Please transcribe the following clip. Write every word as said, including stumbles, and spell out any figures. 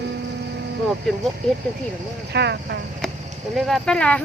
หอบจนบ่เฮ็ดจังซี่ล่ะมา ค่ะค่ะ ก็เลยว่าไปลา